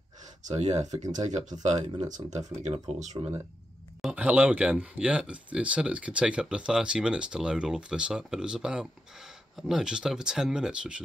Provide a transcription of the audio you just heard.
So yeah, if it can take up to 30 minutes, I'm definitely going to pause for a minute. Oh, hello again. Yeah, it said it could take up to 30 minutes to load all of this up, but it was about, I don't know, just over 10 minutes, which